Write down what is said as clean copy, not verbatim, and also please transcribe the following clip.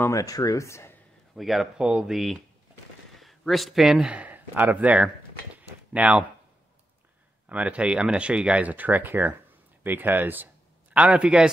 Moment of truth. We got to pull the wrist pin out of there. Now, I'm going to show you guys a trick here, because I don't know if you guys